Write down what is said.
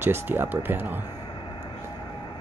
Just the upper panel.